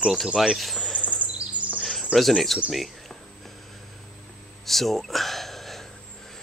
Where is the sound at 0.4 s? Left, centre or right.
Centre.